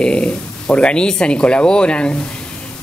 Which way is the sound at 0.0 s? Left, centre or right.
Left.